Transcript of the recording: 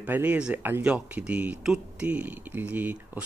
Palese agli occhi di tutti gli